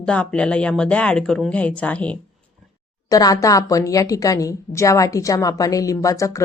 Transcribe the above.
आपल्याला यामध्ये ॲड करून घ्यायचा आहे. तर आता आपण या ठिकाणी ज्या वाटीच्या मापाने लिंबाचा